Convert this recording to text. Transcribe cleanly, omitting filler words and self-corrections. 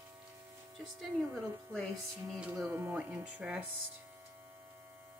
Just any little place you need a little more interest.